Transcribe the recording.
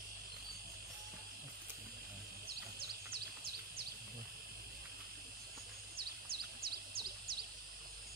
(no speech)